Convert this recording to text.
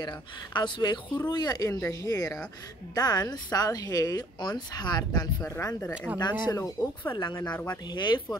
Als wij groeien in de Heer, dan zal Hij ons hart dan veranderen. En dan zullen we ook verlangen naar wat Hij voor